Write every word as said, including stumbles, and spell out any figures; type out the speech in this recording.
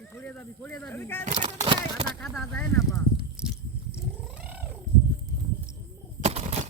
পড়ে যাবি, পড়ে যাবি, কাদা কাদা যায় না বা।